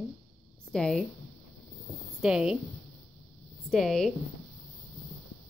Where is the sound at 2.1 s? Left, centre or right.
Centre.